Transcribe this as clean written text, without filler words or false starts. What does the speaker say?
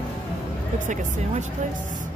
Looks like a sandwich place.